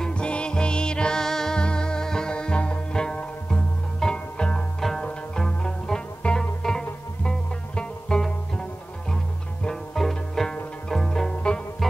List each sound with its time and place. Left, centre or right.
0.0 s music: centre
4.7 s music: centre
9.9 s music: centre
11.8 s music: centre